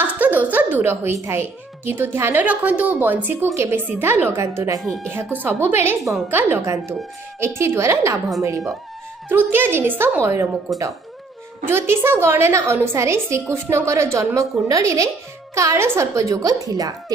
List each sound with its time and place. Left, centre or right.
0.0 s a sound: right
1.1 s speech: right
2.4 s a woman's voice: right
3.4 s a woman's voice: right
3.7 s speech: right
4.7 s speech: centre
5.0 s speech: right
6.6 s a woman's voice: right
9.3 s speech: right
10.2 s a woman's voice: right
11.6 s a woman's voice: right